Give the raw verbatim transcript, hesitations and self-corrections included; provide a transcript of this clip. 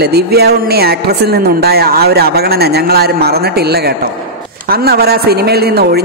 ദിവ്യ ഉണ്ണി ആക്ട്രസിൽ നിന്നുണ്ടായ ആ ഒരു അവഗണന ഞങ്ങളാരും മറന്നിട്ടില്ല കേട്ടോ. അന്ന് അവർ ആ സിനിമയിൽ നിന്ന് ഒഴിഞ്ഞു.